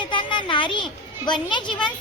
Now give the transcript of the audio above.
देताना नारी वन्यजीवन.